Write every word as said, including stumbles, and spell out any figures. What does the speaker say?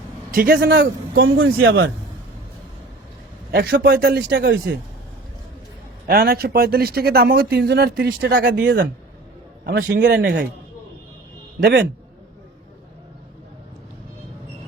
ঠিক আছে না কম গুনছি আবার? একশো পঁয়তাল্লিশ টাকা হয়েছে। এখন একশো পঁয়তাল্লিশ টাকা তো আমাকে তিনজনের তিরিশটা টাকা দিয়ে যান, আমরা সিঙ্গের এনে খাই। দেবেন?